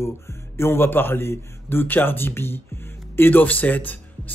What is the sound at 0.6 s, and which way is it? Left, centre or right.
A man's voice, left.